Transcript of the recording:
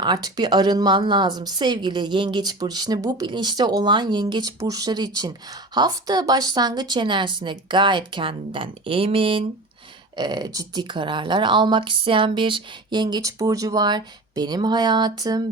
Artık bir arınman lazım sevgili Yengeç Burcu. Şimdi bu bilinçte olan Yengeç burçları için hafta başlangıç enerjisinde gayet kendinden emin, ciddi kararlar almak isteyen bir Yengeç burcu var. Benim hayatım,